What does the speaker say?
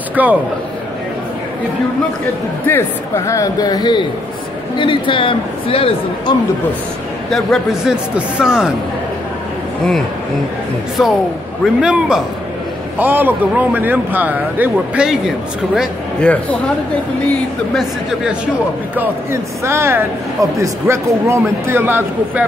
Skull. If you look at the disc behind their heads, anytime, see, that is an omnibus that represents the sun. So remember, all of the Roman Empire, they were pagans, correct? Yes. So how did they believe the message of Yeshua? Because inside of this Greco-Roman theological fabric,